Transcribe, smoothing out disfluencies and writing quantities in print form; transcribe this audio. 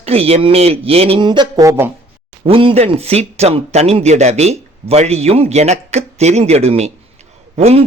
எம்மேல் ஏனிந்த கோபம்? உந்தன் சீற்றம் தணிந்திடவே வழியும் எனக்குத் தெரிந்திடுமே.